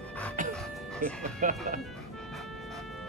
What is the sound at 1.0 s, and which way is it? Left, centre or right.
Speech, centre.